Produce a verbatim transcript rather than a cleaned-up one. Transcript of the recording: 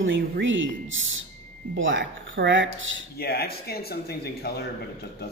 Only reads black, correct? Yeah, I've scanned some things in color, but it just doesn't.